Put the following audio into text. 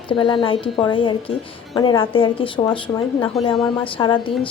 রাত্রেবেলা নাইটি পরাই আর কি, মানে রাতে আর কি শোয়ার সময়। না হলে আমার মা সারাদিন।